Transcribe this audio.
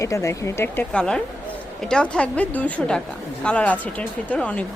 এটা দেখেন, এটা একটা কালার, এটাও থাকবে 200 টাকা। কালার আছে এটার ভিতর অনেক।